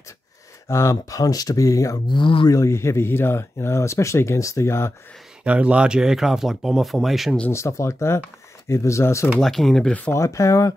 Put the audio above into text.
Punch to be a really heavy hitter, you know, especially against the you know, larger aircraft like bomber formations and stuff like that. It was sort of lacking in a bit of firepower.